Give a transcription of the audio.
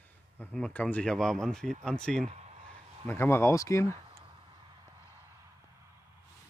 Man kann sich ja warm anziehen. Und dann kann man rausgehen.